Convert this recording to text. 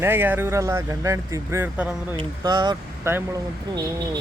ಮನ್ಯಾಗ ಯಾರು ಇರಲ್ಲ, ಗಂಡ ಹೆಂಡ್ತಿ ಇಬ್ಬರೇ ಇರ್ತಾರಂದ್ರು ಇಂಥ ಟೈಮ್ ಒಳಗಂತೂ.